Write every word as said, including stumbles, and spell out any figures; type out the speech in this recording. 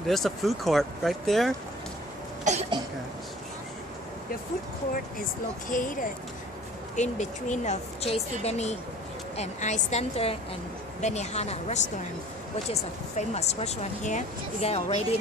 There's a food court right there. Okay. The food court is located in between of J C Penney and iCenter and Benihana restaurant, which is a famous restaurant here. You guys already.